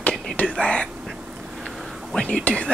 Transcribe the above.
Can you do that? When you do that.